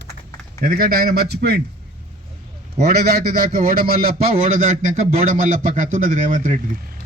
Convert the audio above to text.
ఎందుకంటే ఆయన మర్చిపోయిండు. ఓడదాటి దాకా ఓడమల్లప్ప, ఓడదాటినాక బోడమల్లప్ప కత్తున్నది రేవంత్ రెడ్డిది.